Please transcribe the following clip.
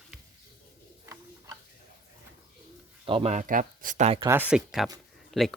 ต่อมาครับสไตล์คลาสสิกครับเหล็ก